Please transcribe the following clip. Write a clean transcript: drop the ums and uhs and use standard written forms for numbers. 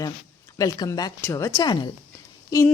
Welcome back to our channel.